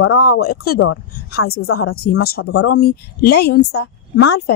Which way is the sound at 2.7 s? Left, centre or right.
Left.